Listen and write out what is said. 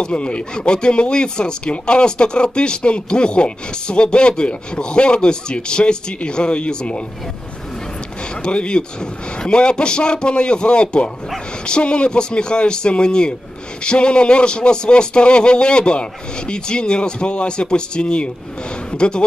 Отим лицарським, аристократичним духом свободи, гордості, честі і героїзму. Привіт, моя пошарпана Європа! Чому не посміхаєшся мені? Чому наморщила свого старого лоба і тінь розплилася по стіні? Де твоя